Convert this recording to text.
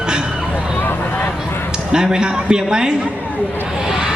ได้ไหมฮะ เปียกไหม